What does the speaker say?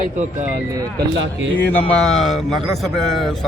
ಆಯ್ತು ಅಲ್ಲಿ ಕಲ್ಲು ಹಾಕಿ. ಈ ನಮ್ಮ ನಗರಸಭೆ.